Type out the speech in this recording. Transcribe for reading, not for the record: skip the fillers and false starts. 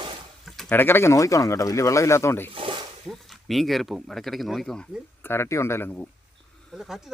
ഇടയ്ക്കിടയ്ക്ക് നോക്കിക്കോണം കേട്ടോ, വലിയ വെള്ളമില്ലാത്തതുകൊണ്ടേ മീൻ കയറിപ്പോവും. ഇടയ്ക്കിടയ്ക്ക് നോക്കിക്കോണം, കരട്ടി ഉണ്ടെങ്കിലും അങ്ങ് പോവും.